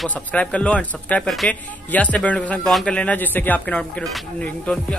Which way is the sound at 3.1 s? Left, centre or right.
Left.